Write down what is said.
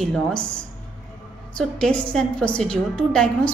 Loss. So tests and procedure to diagnose.